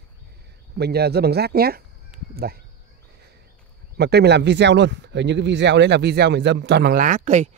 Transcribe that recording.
Mình dâm bằng rác nhé. Đây. Mà cây mình làm video luôn. Ở những cái video đấy là video mình dâm toàn bằng lá cây.